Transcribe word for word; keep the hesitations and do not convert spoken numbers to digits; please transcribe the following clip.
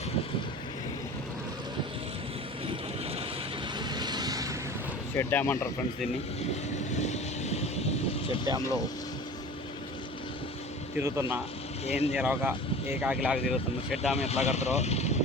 Shed dam అంటారు friends దీన్ని. Shed డ్యామ్లో తిరుగుతున్నా, ఏం తెలవక ఏ కాకిలాగా తిరుగుతున్నా. షెడ్ డ్యామ్ ఎట్లా కడతారో.